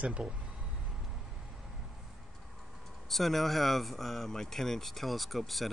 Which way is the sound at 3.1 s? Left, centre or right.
Centre.